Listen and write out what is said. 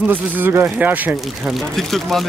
Dass wir sie sogar herschenken können. TikTok Money.